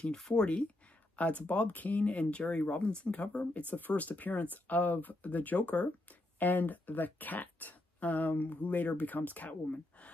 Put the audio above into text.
1940. It's a Bob Kane and Jerry Robinson cover. It's the first appearance of the Joker and the Cat, who later becomes Catwoman.